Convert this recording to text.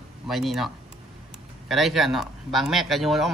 ໄວ້ນີ້ເນາະ ກໍໄດ້ຄືກັນເນາະ. ບາງແມັກກໍໂຍນອອກ